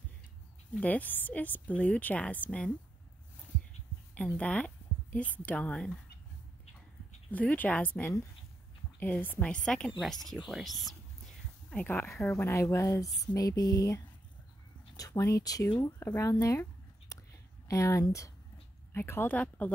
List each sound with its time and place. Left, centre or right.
0.7 s speech: left
4.1 s a sound: centre
5.4 s a woman's voice: centre
7.2 s speech: left
9.5 s a woman's voice: centre
11.7 s speech: left
12.3 s speech: left
15.0 s speech: left
15.6 s speech: left
17.1 s whispering: left
17.6 s speech: left
18.9 s speech: left
19.3 s speech: centre